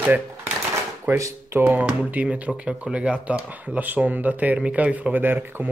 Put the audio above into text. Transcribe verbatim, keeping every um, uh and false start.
Questo multimetro che ho collegata la sonda termica, vi farò vedere che come.